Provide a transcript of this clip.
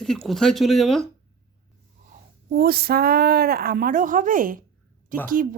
থেকে কোথায় চলে যাওয়া? ও স্যার, আমারও হবে? বাহ। কি?